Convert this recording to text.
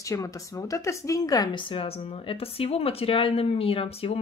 С чем это связано? Вот это с деньгами связано. Это с его материальным миром, с его